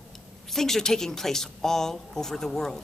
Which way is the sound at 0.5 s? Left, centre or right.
Centre.